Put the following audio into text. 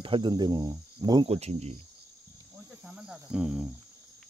팔던데 뭐. 뭔 꽃인지. 언제 자면 다. 응.